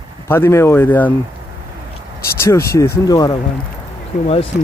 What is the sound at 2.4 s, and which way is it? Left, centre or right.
Speech, centre.